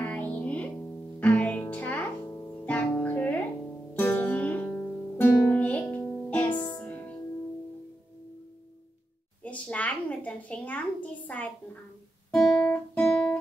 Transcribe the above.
Ein alter Dackel ging Honig essen. Wir schlagen mit den Fingern die Saiten an.